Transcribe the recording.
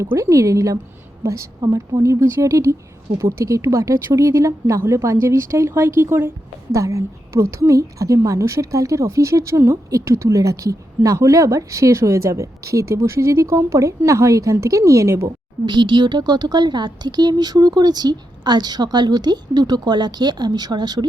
করে নেড়ে নিলাম। বাস, আমার পনির ভুজিয়া রেডি। উপর থেকে একটু বাটার ছড়িয়ে দিলাম, না হলে পাঞ্জাবি স্টাইল হয় কি করে। দাঁড়ান, প্রথমেই আগে মানুষের কালকের অফিসের জন্য একটু তুলে রাখি, না হলে আবার শেষ হয়ে যাবে। খেতে বসে যদি কম পড়ে না হয় এখান থেকে নিয়ে নেব। ভিডিওটা গতকাল রাত থেকেই আমি শুরু করেছি। আজ সকাল হতেই দুটো কলা খেয়ে আমি সরাসরি।